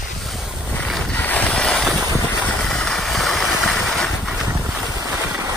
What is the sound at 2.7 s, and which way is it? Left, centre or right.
Vehicle, centre.